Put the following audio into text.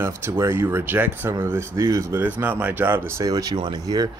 Enough to where you reject some of this news, but it's not my job to say what you want to hear.